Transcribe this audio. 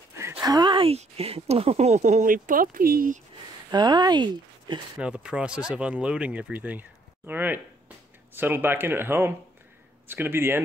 Hi! Oh, my puppy! Hi! Now the process of unloading everything. All right, settled back in at home. It's going to be the end.